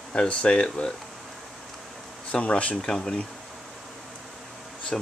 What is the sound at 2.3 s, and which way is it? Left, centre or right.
Speech, left.